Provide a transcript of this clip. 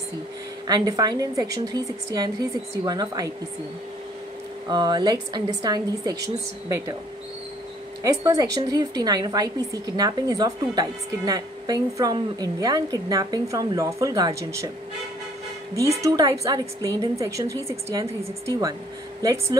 And defined in section 360 and 361 of IPC. Let's understand these sections better. As per section 359 of IPC, kidnapping is of two types: kidnapping from India and kidnapping from lawful guardianship. These two types are explained in section 360 and 361. Let's look